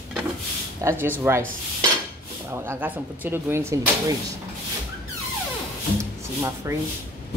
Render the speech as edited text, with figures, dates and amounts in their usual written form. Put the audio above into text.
That's just rice. I got some potato greens in the fridge. See my fridge?